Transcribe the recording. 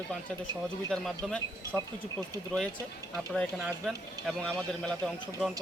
পঞ্চায়েতের সহযোগিতার মাধ্যমে সব কিছু প্রস্তুত রয়েছে। আপনারা এখানে আসবেন এবং আমাদের মেলাতে অংশগ্রহণ।